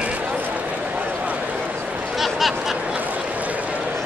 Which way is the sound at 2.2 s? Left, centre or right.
Centre.